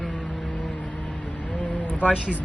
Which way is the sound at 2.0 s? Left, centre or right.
Left.